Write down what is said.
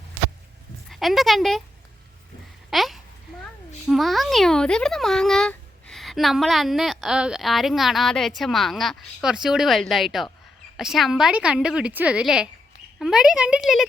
എന്താ കണ്ടേ? മാങ്ങയോ? ഇതെവിടുന്ന് മാങ്ങ? നമ്മൾ അന്ന് ആരും കാണാതെ വെച്ച മാങ്ങ കുറച്ചുകൂടി വലുതായിട്ടോ. പക്ഷെ അമ്പാടി കണ്ടുപിടിച്ചു അതല്ലേ? അമ്പാടി കണ്ടിട്ടില്ലല്ലോ.